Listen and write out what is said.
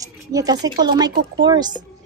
Ya kasi ko lo Michael Kors.